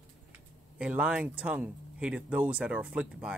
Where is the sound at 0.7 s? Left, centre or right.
Centre.